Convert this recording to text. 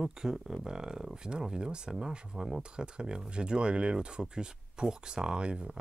Que au final en vidéo ça marche vraiment très très bien. J'ai dû régler l'autofocus pour que ça arrive.